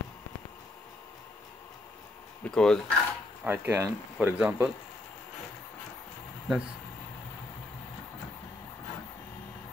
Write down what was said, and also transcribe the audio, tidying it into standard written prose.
Because I can, for example, that's.